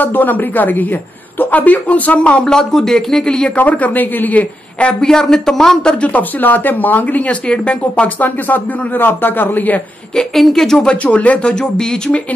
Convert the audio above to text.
दो नंबरी कर गई है। तो अभी उन सब मामलात को देखने के लिए, कवर करने के लिए FBR ने तमाम तर जो तफसीलात है मांग ली है। State bank of Pakistan के साथ भी उन्होंने राब्ता कर लिया है कि इनके जो वचोले थे, जो बीच में।